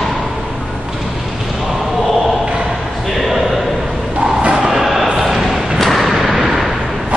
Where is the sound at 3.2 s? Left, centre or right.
Centre.